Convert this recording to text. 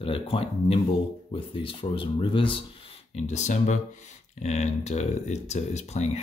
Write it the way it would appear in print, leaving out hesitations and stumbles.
that are quite nimble with these frozen rivers in December, and it is playing